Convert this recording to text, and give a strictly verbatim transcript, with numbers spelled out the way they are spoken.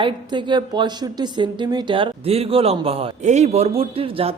থেকে পঁয়ষট্টি সেন্টিমিটার দীর্ঘ লম্বা হয়। এই বরবটির জাত।